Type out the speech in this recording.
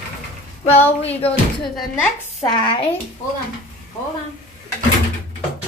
Well, we go to the next side. Hold on. Hold on.